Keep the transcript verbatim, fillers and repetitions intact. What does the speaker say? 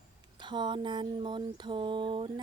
ทอนันมณโฑ